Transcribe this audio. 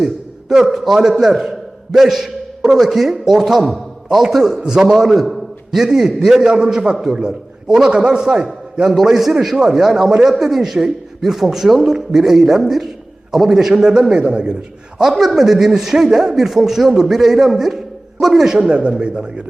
Dört, aletler. Beş, oradaki ortam. Altı, zamanı. Yedi, diğer yardımcı faktörler. Ona kadar say. Yani dolayısıyla şu var. Yani ameliyat dediğin şey bir fonksiyondur, bir eylemdir. Ama bileşenlerden meydana gelir. Akletme dediğiniz şey de bir fonksiyondur, bir eylemdir. Bu da bileşenlerden meydana gelir.